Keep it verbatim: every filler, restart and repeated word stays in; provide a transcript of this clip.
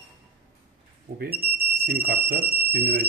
Bu bir sim kartlı dinlemeci.